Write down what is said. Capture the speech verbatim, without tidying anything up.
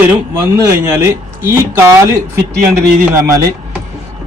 വരും. വന്നു കഴിഞ്ഞാൽ ഈ കാല് ഫിറ്റ് ചെയ്യേണ്ട രീതി എന്ന് പറഞ്ഞാൽ.